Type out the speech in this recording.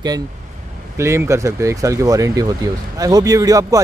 Can claim कर सकते हो, 1 साल की वारंटी होती है उसकी। I hope ये वीडियो आपको।